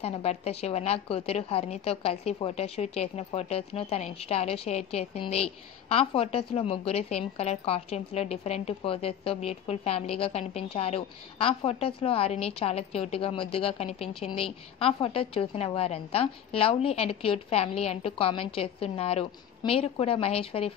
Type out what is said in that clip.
తన భర్త శివనాగ్, కూతురు హరిణితో కలిసి ఫోటోషూట్ చేసిన ఫొటోస్ను తన ఇన్స్టాలో షేర్ చేసింది. ఆ ఫొటోస్లో ముగ్గురు సేమ్ కలర్ కాస్ట్యూమ్స్లో డిఫరెంట్ పోజెస్తో బ్యూటిఫుల్ ఫ్యామిలీగా కనిపించారు. ఆ ఫొటోస్లో హరిణి చాలా క్యూట్గా ముద్దుగా కనిపించింది. ఆ ఫొటోస్ చూసిన వారంతా lovely and cute family అంటూ కామెంట్ చేస్తున్నారు. మీరు కూడా మహేశ్వరి.